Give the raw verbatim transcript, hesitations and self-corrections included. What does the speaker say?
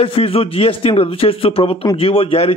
Fee జీఎస్టీని రద్దు చేస్తూ ప్రభుత్వం జీవో జారీ.